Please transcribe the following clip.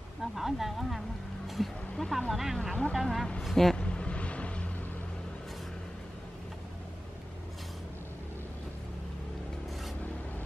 Đâu hỏi người ta có ăn không? Chứ không là nó ăn mọng hết trơn hả? Dạ.